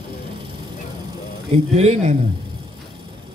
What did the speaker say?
Ègbèrè nànà.